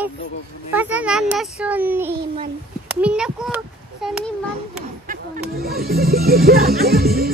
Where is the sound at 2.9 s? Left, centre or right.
Centre.